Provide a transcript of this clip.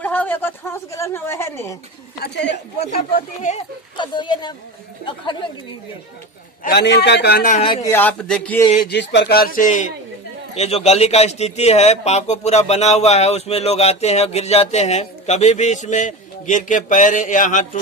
बुढ़ऊ एगो धंस गेलन वह ने। अच्छा पोता पोती है तो ये ने अखन में गिरी गेल। यानी इनका कहना है कि आप देखिए जिस प्रकार से ये जो गली का स्थिति है, पाको पूरा बना हुआ है, उसमें लोग आते हैं और गिर जाते हैं। कभी भी इसमें गिर के पैर या हाथ टूट।